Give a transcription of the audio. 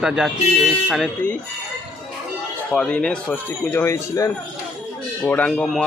যাচ্ছি এই স্থানেতেই 6 দিনের ষষ্ঠী পুজো হয়েছিলেন গৌরাঙ্গ।